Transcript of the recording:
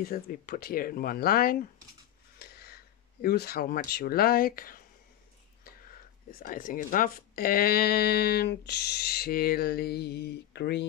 Pieces we put here in one line. Use how much you like. Is icing enough? And chili green.